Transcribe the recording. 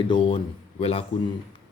โดน เวลาคุณ